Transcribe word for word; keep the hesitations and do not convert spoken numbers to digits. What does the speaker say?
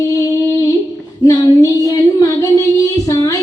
നന്ദി എൻ മകനെ ഈ സായി.